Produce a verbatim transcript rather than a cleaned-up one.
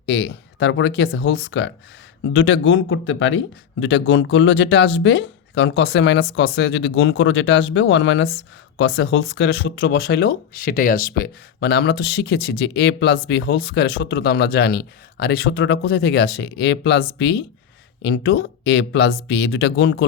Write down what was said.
এ তারপরে কি আছে? Whole square. দুটা গুণ করতে পারি। দুটা গুণ করলেও যেটা আসবে, কারণ কস এ মাইনাস কস এ যদি গুণ করো যেটা আসবে, one minus cos A whole স্কোয়ারের সূত্র বসাইলেও সেটাই আসবে। মানে আমরা তো শিখেছি যে এ plus B whole স্কোয়ারের সূত্র তো আমরা জানি। আর এই সূত্রটা কোথায় থেকে আসে? A plus B into A plus B, এই দুটা গুণ করলে।